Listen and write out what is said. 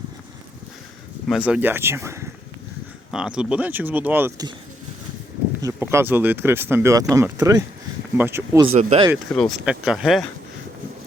Ми завдячимо. А, тут будиночок збудували такий. Вже показували, відкрився там бювет номер 3. Бачу, УЗД відкрилось, ЕКГ.